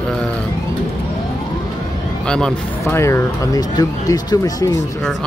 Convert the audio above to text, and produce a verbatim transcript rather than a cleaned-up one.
Uh, I'm on fire on these two. These two machines are.